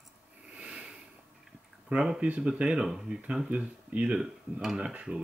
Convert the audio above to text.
Grab a piece of potato. You can't just eat it unnaturally.